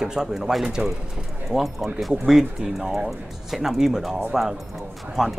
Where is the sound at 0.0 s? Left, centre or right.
Centre.